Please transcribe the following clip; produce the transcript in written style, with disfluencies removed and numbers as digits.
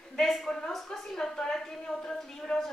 Desconozco si la autora tiene otros libros.